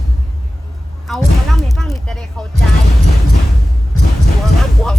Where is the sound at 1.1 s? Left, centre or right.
Centre.